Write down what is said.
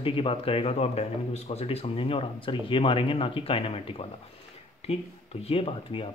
की बात करेगा तो आप डायनेमिक विस्कोसिटी समझेंगे और आंसर ये मारेंगे, ना कि काइनेमेटिक वाला। ठीक, तो ये बात भी आप।